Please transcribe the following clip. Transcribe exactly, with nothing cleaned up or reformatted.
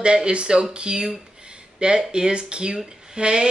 That is so cute. That is cute. Hey.